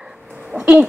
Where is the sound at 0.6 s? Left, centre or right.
Right.